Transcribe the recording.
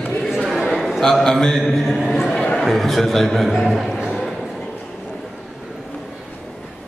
Amen. He says amen.